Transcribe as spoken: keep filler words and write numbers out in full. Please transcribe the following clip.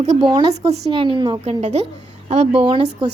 നമുക്ക് bonus question ആണ് ഇനി നോക്കേണ്ടത്. അപ്പോൾ ബോണസ് ക്വസ്റ്റ്യൻ.